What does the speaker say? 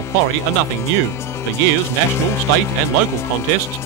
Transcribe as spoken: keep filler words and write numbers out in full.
Quarry are nothing new. For years, national, state and local contests.